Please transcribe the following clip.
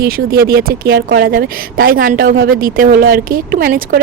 Issue দিয়ে দিয়েছে, কি আর করা যাবে, তাই গানটা ওভাবে দিতে হলো আর কি, একটু ম্যানেজ করে।